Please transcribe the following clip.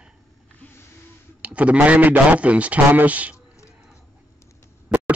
For the Miami Dolphins, Thomas.